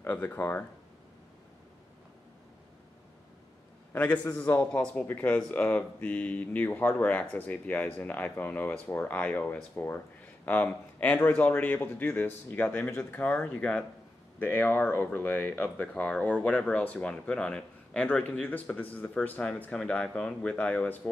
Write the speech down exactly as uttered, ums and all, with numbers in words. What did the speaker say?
Of the car. And I guess this is all possible because of the new hardware access A P Is in iPhone O S four, i O S four. Um, Android's already able to do this. You got the image of the car, you got the A R overlay of the car, or whatever else you wanted to put on it. Android can do this, but this is the first time it's coming to iPhone with i O S four.